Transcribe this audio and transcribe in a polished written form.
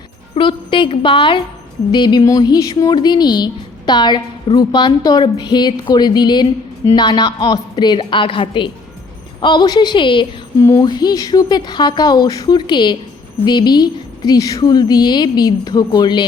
প্রত্যেকবার দেবী মহিষমর্দিনী তার রূপান্তর ভেদ করে দিলেন নানা অস্ত্রের আঘাতে। অবশেষে মহিষ রূপে থাকা অসুরকে দেবী ত্রিশূল দিয়ে বিদ্ধ করলেন।